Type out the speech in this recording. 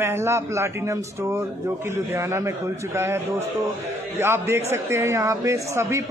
पहला platinum store जो कि लुधियाना में खुल चुका है। दोस्तों आप देख सकते हैं यहाँ पे सभी।